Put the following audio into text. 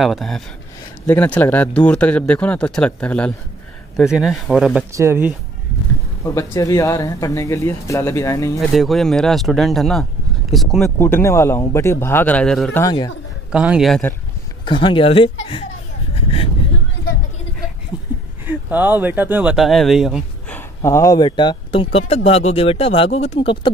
क्या बताएं आप, लेकिन अच्छा लग रहा है दूर तक जब देखो ना तो अच्छा लगता है फ़िलहाल तो इसी ने। और बच्चे अभी आ रहे हैं पढ़ने के लिए, फ़िलहाल अभी आए नहीं है। देखो ये मेरा स्टूडेंट है ना, इसको मैं कूटने वाला हूँ, बट ये भाग रहा है इधर उधर। कहाँ गया, कहाँ गया इधर, कहाँ गया अभी? आओ बेटा तुम्हें बताएं भाई हम, आओ बेटा तुम कब तक भागोगे बेटा, भागोगे तुम कब तक?